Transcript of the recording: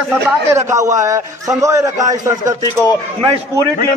सजा के रखा हुआ है, संजोए रखा है इस संस्कृति को। मैं इस पूरी टीम।